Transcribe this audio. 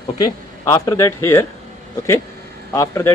Okay, after that here, okay, after that.